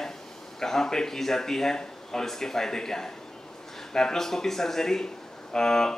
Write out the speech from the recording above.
कहाँ पे की जाती है और इसके फ़ायदे क्या हैं। Laparoscopy surgery.